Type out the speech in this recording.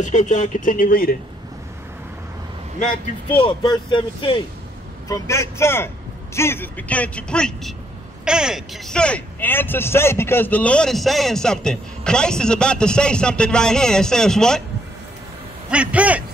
Scripture, I continue reading. Matthew 4, verse 17. From that time, Jesus began to preach and to say. And to say, because the Lord is saying something. Christ is about to say something right here. It says what? Repent.